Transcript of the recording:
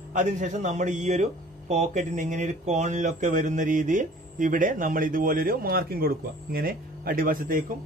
അതിനുശേഷം നമ്മുടെ ഈ ഒരു പോക്കറ്റിന് ഇങ്ങനെ ഒരു കോണിലൊക്കെ വരുന്ന രീതിയിൽ ഇവിടെ നമ്മൾ ഇതുപോലൊരു മാർക്കിംഗ് കൊടുക്കുക. ഇങ്ങനെ അടിവശത്തേക്കും.